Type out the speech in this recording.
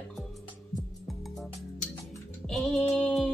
And